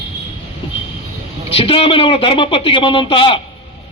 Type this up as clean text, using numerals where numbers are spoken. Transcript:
ಸಿದ್ದರಾಮಯ್ಯನವರ ಧರ್ಮಪತ್ನಿಗೆ ಬಂದಂತಹ.